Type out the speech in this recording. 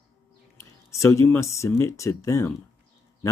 So you must submit to them,